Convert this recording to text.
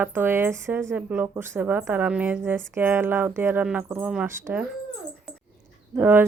তো এসে যে ব্লক করছে ভাত, আর আমি যে আজকে লাউ দিয়ে রান্না করবো মাছটা। তো।